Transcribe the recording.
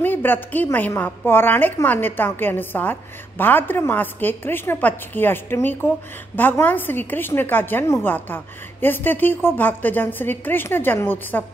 व्रत की महिमा। पौराणिक मान्यताओं के अनुसार भाद्र मास के कृष्ण पक्ष की अष्टमी को भगवान श्री कृष्ण का जन्म हुआ था। इस तिथि को भक्तजन श्री कृष्ण जन्मोत्सव।